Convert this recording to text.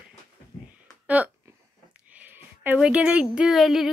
Oh, and we're gonna do a little.